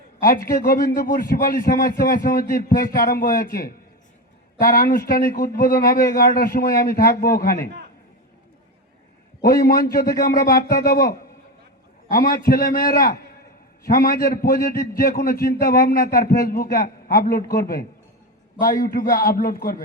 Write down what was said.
আজকে গোবিন্দপুর শিবালী সমাজসেবা সমিতির ফেস্ট আরম্ভ হয়েছে, তার আনুষ্ঠানিক উদ্বোধন হবে 11টার সময়, আমি থাকবো ওখানে। ওই মঞ্চ থেকে আমরা বার্তা দেব, আমার ছেলে মেয়েরা সমাজের পজিটিভ যে কোনো চিন্তা ভাবনা তার ফেসবুকে আপলোড করবে বা ইউটিউবে আপলোড করবে।